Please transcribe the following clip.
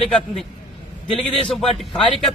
కార్యకర్తని, Telugu Desam party కార్యకర్త.